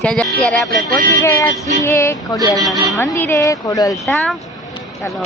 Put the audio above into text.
અત્યારે આપણે પહોંચી ગયા છીએ ખોડિયારમાંના મંદિરે, ખોડલધામ. ચાલો.